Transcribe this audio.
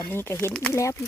นี้ก็เห็นอีแล้วพี่